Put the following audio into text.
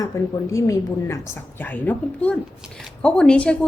เป็นคนที่มีบุญหนักศักย์ใหญ่เนาะเพื่อนๆเขาคนนี้ใช่คู่